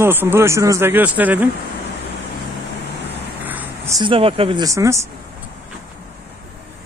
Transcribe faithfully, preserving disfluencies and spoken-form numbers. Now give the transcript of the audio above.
Olsun. Broşürümüzü de gösterelim. Siz de bakabilirsiniz.